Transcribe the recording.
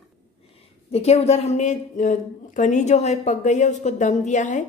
देखिए उधर हमने कनी जो है पक गई है, उसको दम दिया है।